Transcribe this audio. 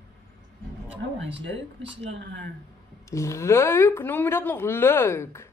Oh, hij is leuk met zijn lange haar. Leuk? Noem je dat nog leuk?